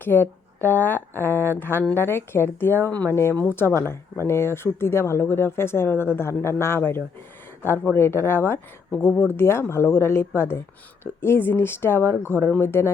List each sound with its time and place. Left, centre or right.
0.0 s speech: left